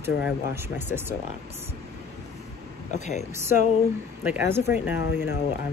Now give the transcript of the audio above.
After I wash my Sisterlocs. Okay, so like as of right now, you know,